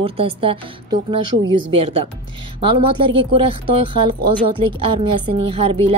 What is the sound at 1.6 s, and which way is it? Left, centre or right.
A woman's voice, centre.